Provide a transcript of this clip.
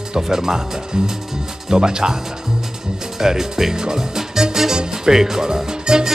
T'ho fermata, t'ho baciata, eri piccola, piccola.